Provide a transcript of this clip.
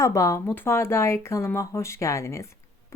Merhaba, Mutfağa Dair kanalıma hoş geldiniz.